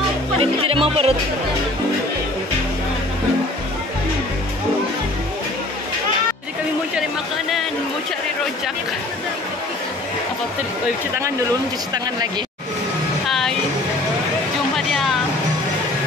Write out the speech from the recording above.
Tidak mau perut. Jadi kami mau cari makanan, mau cari rojak. Apa tu? Oh, cuci tangan dulu, cuci tangan lagi. Hai, jumpa dia.